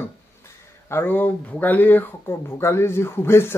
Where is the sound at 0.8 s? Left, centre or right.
Left.